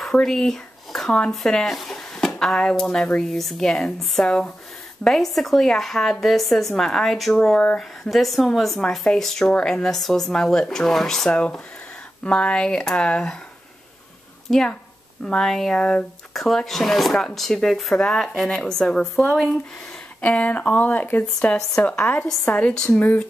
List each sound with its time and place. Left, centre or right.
0.1 s speech: centre
11.2 s speech: centre
14.5 s speech: centre
20.2 s speech: centre